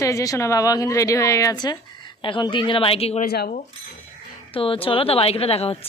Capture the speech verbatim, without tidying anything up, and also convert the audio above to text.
এই যে সোনা বাবা কিন্তু রেডি হয়ে গেছে, এখন তিনজনে বাইকে করে যাব। তো চলো, তো বাইকটা দেখা হচ্ছে।